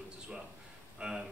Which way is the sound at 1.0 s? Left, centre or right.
Centre.